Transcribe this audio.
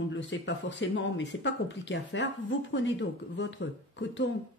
On ne le sait pas forcément, mais c'est pas compliqué à faire. Vous prenez donc votre coton.